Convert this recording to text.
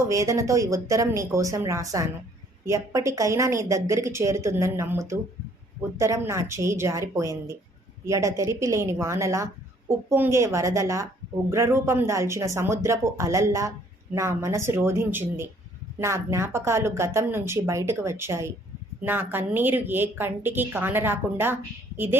వేదనతో ఈ ఉత్తరం నీ కోసం రాశాను. ఎప్పటికైనా నీ దగ్గరికి చేరుతుందని నమ్ముతూ. ఉత్తరం నా చేయి జారిపోయింది. ఎడతెరిపి లేని వానలా, ఉప్పొంగే వరదలా, ఉగ్రరూపం దాల్చిన సముద్రపు అలల్లా నా మనసు రోదించింది. నా జ్ఞాపకాలు గతం నుంచి బయటకు వచ్చాయి. నా కన్నీరు ఏ కంటికీ కానరాకుండా ఇదే.